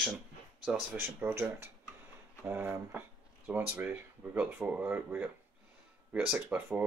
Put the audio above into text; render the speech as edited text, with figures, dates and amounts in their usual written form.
Self-sufficient project. So once we've got the photo out, we got 6x4.